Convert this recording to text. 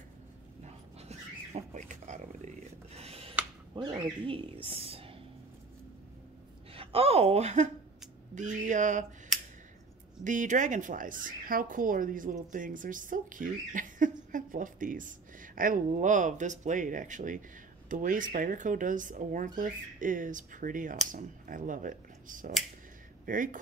No. Oh my god, I'm an idiot. What are these? Oh, the dragonflies. How cool are these little things? They're so cute. I love these. I love this blade, actually. The way Spyderco does a Wharncliffe is pretty awesome. I love it. So, very cool.